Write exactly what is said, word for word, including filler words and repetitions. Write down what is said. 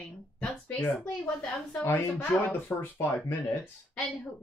That's basically yeah. what the episode was I enjoyed about. The first five minutes. And who,